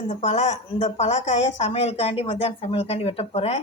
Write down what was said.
இந்த பலாக்காயை சமையலுக்காண்டி, மத்தியானம் சமையலுக்காண்டி வெட்ட போகிறேன்.